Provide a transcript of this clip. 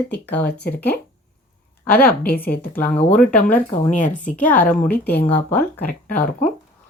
திக்காக வச்சுருக்கேன். அதை அப்படியே சேர்த்துக்கலாங்க. ஒரு டம்ளர் கவுனி அரிசிக்கு அரை முடி தேங்காய் பால் கரெக்டாக இருக்கும்.